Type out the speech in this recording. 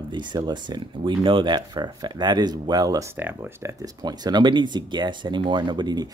The psilocin. We know that for a fact. That is well established at this point. So nobody needs to guess anymore.